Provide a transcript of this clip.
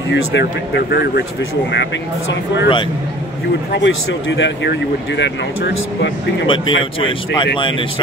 Use their very rich visual mapping software. Right. You would probably still do that here. You wouldn't do that in Alteryx, but being able to pipeline and